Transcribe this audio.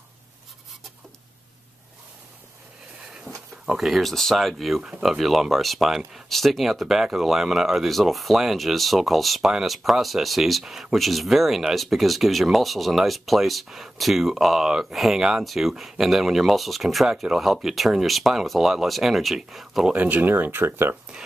Okay, here's the side view of your lumbar spine. Sticking out the back of the lamina are these little flanges, so-called spinous processes, which is very nice because it gives your muscles a nice place to hang on to, and then when your muscles contract, it'll help you turn your spine with a lot less energy. Little engineering trick there.